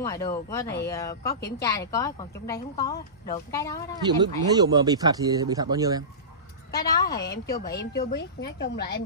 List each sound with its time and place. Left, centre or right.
0.0 s a woman's voice: centre
4.2 s speech: centre
6.7 s a woman's voice: centre
7.7 s a woman's voice: left